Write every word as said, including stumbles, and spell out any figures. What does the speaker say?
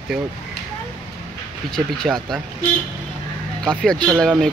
हो, पीछे पीछे आता है। काफ़ी अच्छा लगा मेरे।